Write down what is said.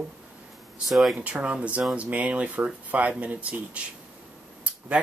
So I can turn on the zones manually for 5 minutes each. That